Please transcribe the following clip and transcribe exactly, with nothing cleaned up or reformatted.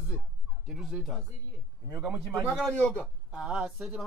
Tetuzeetaaga. Emyoga mugimanyi. Temwagala myoga. Ah, sente.